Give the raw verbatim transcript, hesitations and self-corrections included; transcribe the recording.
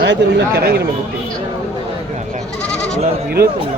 ஞாயிற்றுக்கிழமை கிறங்கிருமே குட்டி. நல்லா இருக்கு. இருபத்தொன்று.